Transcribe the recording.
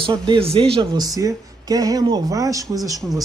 Só deseja você, quer renovar as coisas com você.